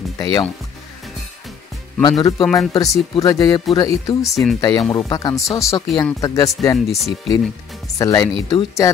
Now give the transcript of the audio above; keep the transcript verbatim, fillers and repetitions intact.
Taeyong. Menurut pemain Persipura Jayapura itu, Shin Tae-yong merupakan sosok yang tegas dan disiplin. Selain itu, cara